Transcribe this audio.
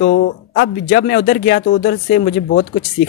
तो अब जब मैं उधर गया तो उधर से मुझे बहुत कुछ सीख।